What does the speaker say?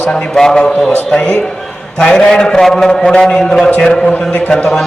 అన్ని బాగవుతూ వస్తాయి. Thyroid problem కూడా ఇందులో చేరుకుంటుంది. కొంతమంది.